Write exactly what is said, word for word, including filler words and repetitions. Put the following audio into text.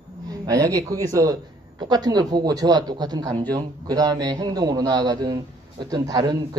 만약에 거기서 똑같은 걸 보고 저와 똑같은 감정, 그 다음에 행동으로 나아가든 어떤 다른 그